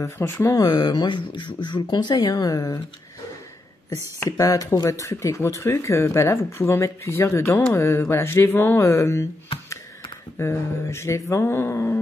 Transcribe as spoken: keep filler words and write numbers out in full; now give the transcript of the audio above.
Franchement, euh, moi, je, je, je vous le conseille. Hein, euh, si c'est pas trop votre truc, les gros trucs, euh, bah là, vous pouvez en mettre plusieurs dedans. Euh, voilà, je les vends. Euh, euh, je les vends.